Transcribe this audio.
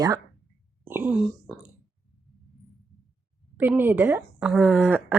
പിന്നെ ഇത്.